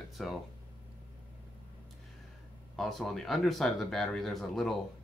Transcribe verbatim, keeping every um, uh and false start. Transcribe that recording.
So also on the underside of the battery, there's a little